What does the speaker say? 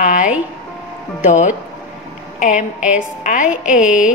I.MSIA.